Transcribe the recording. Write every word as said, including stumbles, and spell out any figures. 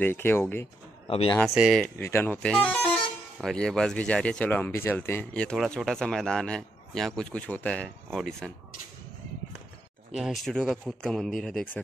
देखे होंगे। अब यहाँ से रिटर्न होते हैं और ये बस भी जा रही है, चलो हम भी चलते हैं। ये थोड़ा छोटा सा मैदान है, यहाँ कुछ कुछ होता है ऑडिशन। यहाँ स्टूडियो का खुद का मंदिर है, देख सकते।